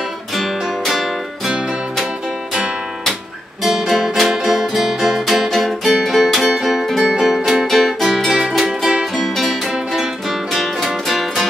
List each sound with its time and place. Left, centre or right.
0.3 s music: centre
1.5 s music: centre
3.9 s music: centre
8.4 s music: centre